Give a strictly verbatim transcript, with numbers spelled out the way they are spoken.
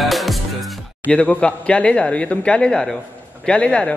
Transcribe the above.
ये देखो क्या ले जा रहे हो, ये तुम क्या ले जा रहे हो, क्या ले जा रहे हो?